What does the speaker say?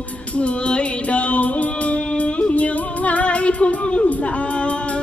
Người đông nhưng ai cũng lạ.